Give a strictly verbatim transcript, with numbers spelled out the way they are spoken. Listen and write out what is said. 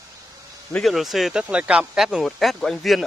Linh kiện rờ xê test flycam ép mười một S của anh Viên ạ.